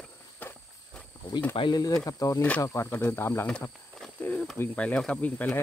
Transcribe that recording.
วิ่งไปเรื่อยๆครับตอนนี้ก็ก่อนก็เดินตามหลังครับ วิ่งไปแล้วครับวิ่งไปแล้ว